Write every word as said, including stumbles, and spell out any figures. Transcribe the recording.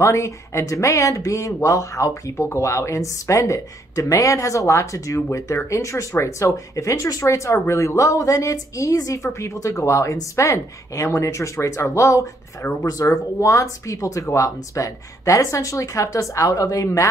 Money, and demand being, well, how people go out and spend it. Demand has a lot to do with their interest rate. So if interest rates are really low, then it's easy for people to go out and spend. And when interest rates are low, the Federal Reserve wants people to go out and spend. That essentially kept us out of a massive